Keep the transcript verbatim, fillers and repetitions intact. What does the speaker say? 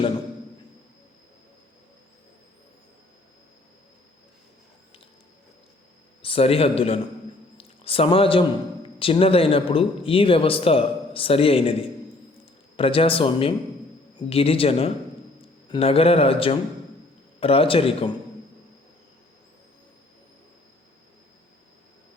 సరిహద్దులను. సమాజం చిన్నదైనప్పుడు ఈ వ్యవస్థ సరి అయినది. ప్రజాస్వామ్యం, గిరిజన, నగర రాజ్యం, రాచరికం.